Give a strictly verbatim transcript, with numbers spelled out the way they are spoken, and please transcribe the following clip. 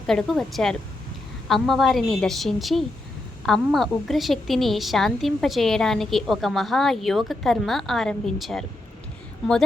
అక్కడకు వచ్చారు. అమ్మవారిని దర్శించి అమ్మ ఉగ్రశక్తిని శాంతింపచేయడానికి ఒక మహాయోగ కర్మ ఆరంభించారు. మొదట.